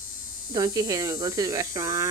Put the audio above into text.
Don't you hate when you go to the restaurant?